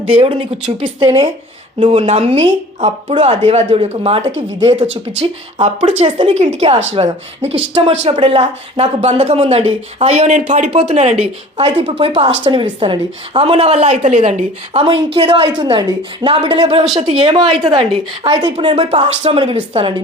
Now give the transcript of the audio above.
దేవుడు నీకు చూపిస్తేనే నువ్వు నమ్మి అప్పుడు ఆ దేవాదేవుడి యొక్క మాటకి విధేయత చూపించి అప్పుడు చేస్తే నీకు ఇంటికి ఆశీర్వాదం. నీకు ఇష్టం వచ్చినప్పుడల్లా నాకు బంధకం ఉందండి, అయ్యో నేను పడిపోతున్నానండి, అయితే ఇప్పుడు పోయి పాస్టర్ని పిలుస్తానండి, అమ్మో నా వల్ల అయితలేదండి, అమ్మో ఇంకేదో అవుతుందండి, నా బిడ్డల భవిష్యత్తు ఏమో అవుతుందండి, అయితే ఇప్పుడు నేను పోయి పాస్టర్ అని పిలుస్తానండి.